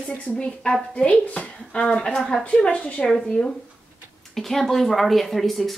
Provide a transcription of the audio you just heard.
6-week update. I don't have too much to share with you. I can't believe we're already at 36